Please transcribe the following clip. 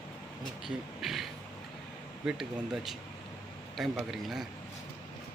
Okay, வீட்டுக்கு வந்தாச்சு. Time பார்க்குறீங்களா?